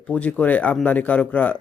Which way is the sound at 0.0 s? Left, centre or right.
Centre.